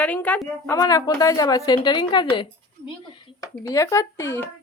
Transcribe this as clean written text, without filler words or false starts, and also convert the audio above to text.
Centering কাজ আমার না, কোথায় যাবা সেন্টারিং কাজে? বিয়ে করতি।